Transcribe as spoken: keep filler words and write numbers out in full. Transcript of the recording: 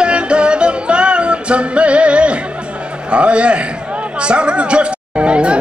Got the mountain me. Oh yeah, sound of the drift.